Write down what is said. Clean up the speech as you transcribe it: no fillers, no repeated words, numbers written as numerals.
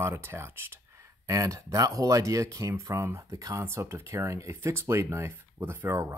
Attached. And that whole idea came from the concept of carrying a fixed blade knife with a ferro rod.